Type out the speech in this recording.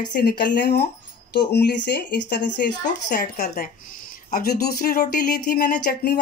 से निकल रहे हों तो उंगली से इस तरह से इसको सेट कर दें। अब जो दूसरी रोटी ली थी मैंने चटनी।